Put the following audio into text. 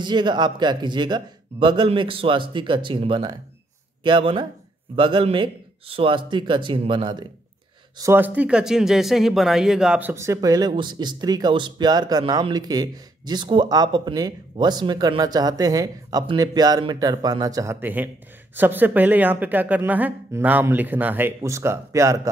कीजिएगा, आप क्या कीजिएगा, बगल में एक स्वास्तिक का चिन्ह बनाए। क्या बना? बगल में एक स्वास्तिक का चिन्ह बना दे। स्वास्तिक का चिन्ह जैसे ही बनाइएगा आप, सबसे पहले उस स्त्री का, उस प्यार का नाम लिखे जिसको आप अपने वश में करना चाहते हैं, अपने प्यार में तड़पाना चाहते हैं। सबसे पहले यहाँ पे क्या करना है, नाम लिखना है उसका, प्यार का।